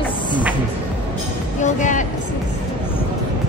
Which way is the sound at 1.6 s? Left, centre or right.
Left.